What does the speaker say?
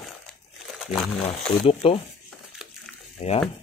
Yung produkto. Ayan.